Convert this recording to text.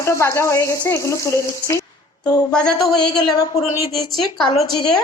ভাজা হয়ে গেছে, এগুলো তুলে নিচ্ছি। তো ভাজা তো হয়ে গেলে এবার ফোড়নে দিচ্ছি কালো জিরে।